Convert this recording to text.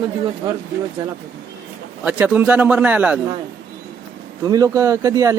दिवसभर दिवस झाला पूर्ण. अच्छा, तुमचा नंबर नाही आला अजून? नाही. तुम्ही लोक कधी आले?